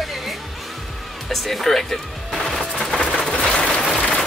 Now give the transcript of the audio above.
I stand corrected.